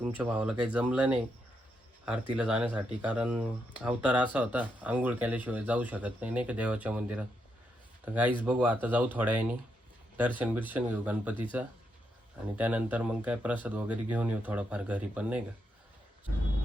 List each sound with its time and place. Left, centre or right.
0.0 s speech: centre
2.3 s speech: centre
12.5 s speech: centre